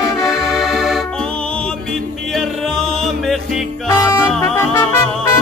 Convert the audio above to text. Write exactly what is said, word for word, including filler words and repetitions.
A mi tierra mexicana.